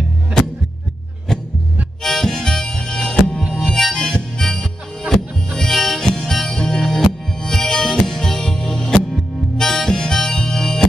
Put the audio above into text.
(no speech)